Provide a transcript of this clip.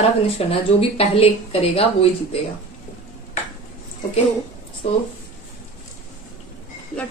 Finish करना है, जो भी पहले करेगा वो ही जीतेगा। Okay, so.